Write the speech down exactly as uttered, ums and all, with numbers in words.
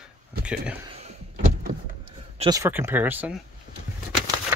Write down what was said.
Okay. Just for comparison.